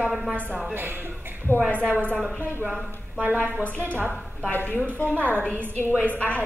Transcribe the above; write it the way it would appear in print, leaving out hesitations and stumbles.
Discovered myself. Poor as I was on the playground, my life was lit up by beautiful melodies in ways I had.